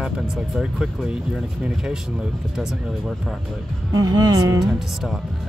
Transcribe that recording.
Happens like very quickly, you're in a communication loop that doesn't really work properly. So you tend to stop.